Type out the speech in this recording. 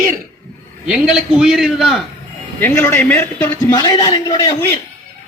எங்களுக்கு உயிர் இதுதான். எங்களுடைய மேற்கு தொடர்ச்சி மலைதான் எங்களுடைய உயிர்.